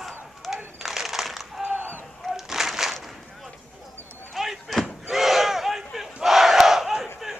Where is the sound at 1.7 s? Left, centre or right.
Right.